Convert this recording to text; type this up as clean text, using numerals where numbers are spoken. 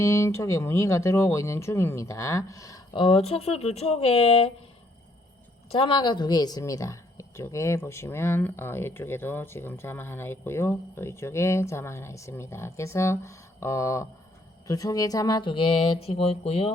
촉에 무늬가 들어오고 있는 중입니다. 촉수 두 촉에 자마가 두 개 있습니다. 이쪽에 보시면 이쪽에도 지금 자마 하나 있고요. 또 이쪽에 자마 하나 있습니다. 그래서 두 촉에 자마 두 개 튀고 있고요.